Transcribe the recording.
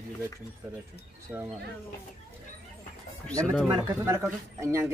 ጀዛችሁን ይክፈላችሁ። ሰላም አለይኩም። ለምትመለከቱት እኛ።